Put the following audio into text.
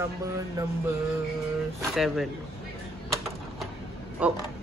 Number 7. Oh.